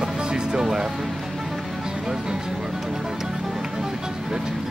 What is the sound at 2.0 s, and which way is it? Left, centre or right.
Speech, right.